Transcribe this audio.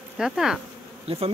Tata. לפעמים.